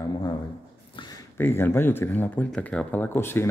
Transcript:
Vamos a ver. En el baño tienen la puerta que va para la cocina.